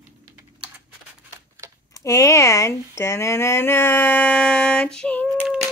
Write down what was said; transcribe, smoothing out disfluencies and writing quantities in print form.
And da-na-na-na, ching.